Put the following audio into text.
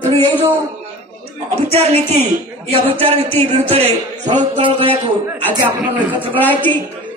ତେଣୁ ଏଇ ଯୋଉ ଅବିଚାର ନୀତି, ଏଇ ଅବିଚାର ନୀତି ବିରୁଦ୍ଧରେ ସ୍ୱର ଉତ୍ତୋଳନ କରିବାକୁ ଆଜି ଆପଣଙ୍କୁ ଏକତ୍ର କରାଯାଇଛି।